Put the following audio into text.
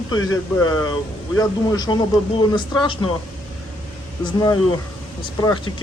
Тобто, якби, я думаю, що воно би було не страшно. Знаю з практики.